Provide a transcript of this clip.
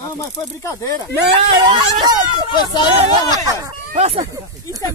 Não, mas foi brincadeira. Não, foi sério mesmo, rapaz. Isso é.